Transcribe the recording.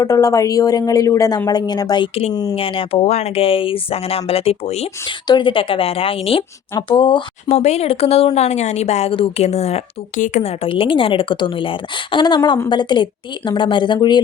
ുള്ള വഴിയോരങ്ങളിലൂടെ നമ്മളിങ്ങനെ ബൈക്കിലിങ്ങനെ പോവാണ് ഗൈസ്. അങ്ങനെ അമ്പലത്തിൽ പോയി തൊഴുതിട്ടൊക്കെ വരാം ഇനി. അപ്പോൾ മൊബൈൽ എടുക്കുന്നത് കൊണ്ടാണ് ഞാൻ ഈ ബാഗ് തൂക്കിയേക്കുന്നത് കേട്ടോ, ഇല്ലെങ്കിൽ ഞാൻ എടുക്കത്തൊന്നുമില്ലായിരുന്നു. അങ്ങനെ നമ്മൾ അമ്പലത്തിലെത്തി. നമ്മുടെ മരുതൻകുഴിയിൽ.